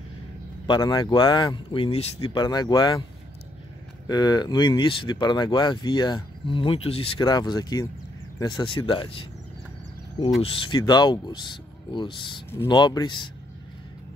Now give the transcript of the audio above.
Paranaguá, o início de Paranaguá, no início de Paranaguá havia muitos escravos aqui nessa cidade. Os fidalgos, os nobres,